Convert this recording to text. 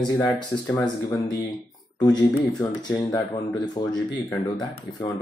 See that system has given the 2 GB. If you want to change that one to the 4 GB, you can do that. If you want